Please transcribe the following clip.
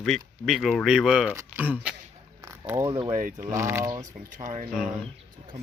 Big, big river. All the way to Laos, from China to.